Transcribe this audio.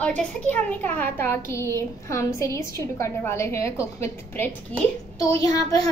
और जैसा कि हमने कहा था कि हम सीरीज़ शुरू करने वाले हैं cook with bread की, तो यहाँ पर।